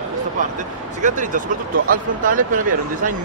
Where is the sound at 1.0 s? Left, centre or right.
Right.